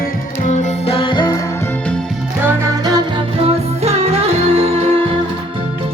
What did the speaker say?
못 살아, 떠나가면 못 살아.